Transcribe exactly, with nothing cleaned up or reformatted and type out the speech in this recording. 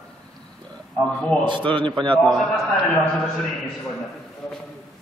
А вот. Что же непонятного? Уже поставили вам удостоверение сегодня.